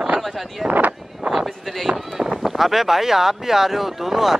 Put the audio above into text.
धमाल मचा दिया है, वापस इधर ले आइए। अबे भाई आप भी आ रहे हो, दोनों आ।